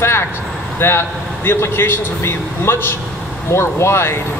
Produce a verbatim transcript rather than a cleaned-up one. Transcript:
Fact that the implications would be much more wide.